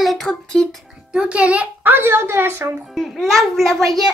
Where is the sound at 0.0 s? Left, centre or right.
Centre.